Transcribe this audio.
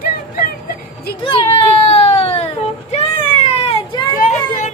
Jig, jig, jig.